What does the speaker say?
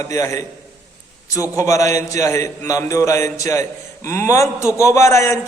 आहे, चोखोबारायांची आहे, नामदेवरायांची आहे. मग तुकोबारायांची.